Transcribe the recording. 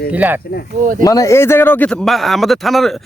মানে এই জায়গাটাও কি আমাদের থানার?